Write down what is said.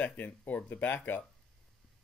Second, or the backup.